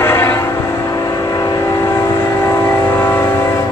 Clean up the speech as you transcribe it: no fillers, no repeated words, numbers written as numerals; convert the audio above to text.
(no speech)